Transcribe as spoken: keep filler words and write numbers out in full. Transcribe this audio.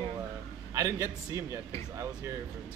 Uh, I didn't get to see him yet because I was here for.